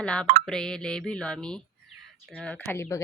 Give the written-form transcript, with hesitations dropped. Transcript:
बापरे, लय भिलो आम्ही. तर खाली बघ.